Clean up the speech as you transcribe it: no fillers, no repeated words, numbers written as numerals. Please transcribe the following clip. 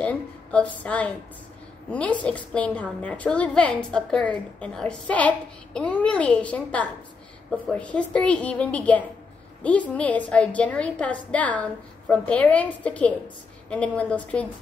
Of science. Myths explained how natural events occurred and are set in really ancient times, before history even began. These myths are generally passed down from parents to kids, and then when those kids